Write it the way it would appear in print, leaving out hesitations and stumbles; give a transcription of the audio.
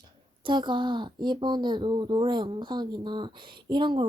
제가 이번에도 노래 영상이나 이런 걸.